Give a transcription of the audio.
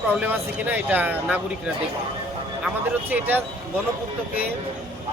Problem আছে কিনা এটা নাগরিকরা দেখবে। আমাদের হচ্ছে এটা গণপূর্তকে।